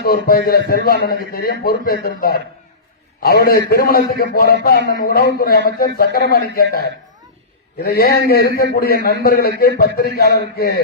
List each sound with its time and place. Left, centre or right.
0.0 s a man's voice: left